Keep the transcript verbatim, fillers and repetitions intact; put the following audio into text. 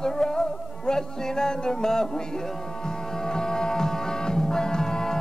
The road, rushing under my wheel.